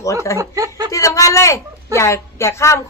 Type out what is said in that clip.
กดให้ที่สำคัญเลย อย่าข้าม